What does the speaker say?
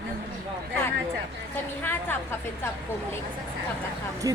ได้ห้าจับ จะมี5จับค่ะเป็นจับกลมเล็กจับละคำ